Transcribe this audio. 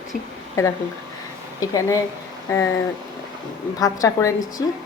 ঠিক দেখো, এখানে ভাতটা করে নিচ্ছি।